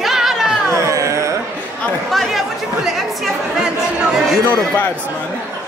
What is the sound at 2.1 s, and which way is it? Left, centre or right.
Chatter, centre.